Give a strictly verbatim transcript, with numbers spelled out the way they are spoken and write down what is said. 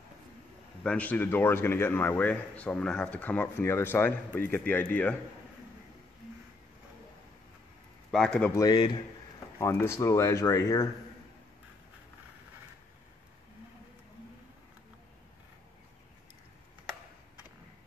Eventually the door is gonna get in my way, so I'm gonna have to come up from the other side, but you get the idea. Back of the blade on this little edge right here.